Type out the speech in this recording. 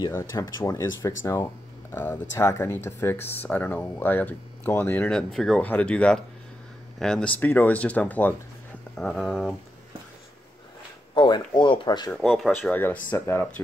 Temperature one is fixed now. The tach I need to fix. I don't know. I have to go on the internet and figure out how to do that. And the speedo is just unplugged. Oh, and oil pressure. Oil pressure, I gotta set that up too.